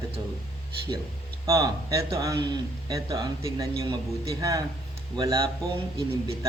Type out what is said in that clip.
Capitol Hill. Oh, eto ang tignan niyo mabuti ha. Wala pong inimbita.